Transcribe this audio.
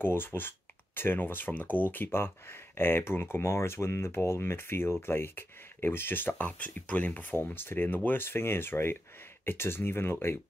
goals was turnovers from the goalkeeper. Bruno Guimaraes winning the ball in midfield. Like, it was just an absolutely brilliant performance today. And the worst thing is, right, it doesn't even look like